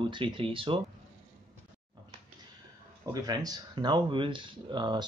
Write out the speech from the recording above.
3 3. So okay friends, now we will